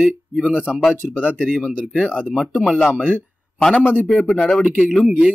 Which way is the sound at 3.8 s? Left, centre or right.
Left.